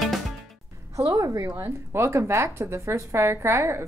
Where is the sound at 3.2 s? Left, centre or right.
Right.